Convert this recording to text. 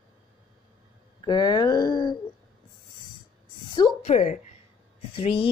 Girls. Super. 3.